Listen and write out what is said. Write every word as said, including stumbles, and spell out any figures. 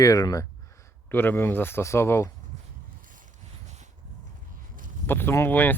Firmy, które bym zastosował. Podsumowując.